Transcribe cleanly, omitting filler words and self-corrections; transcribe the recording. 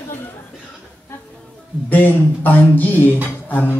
Bên tengiyê em.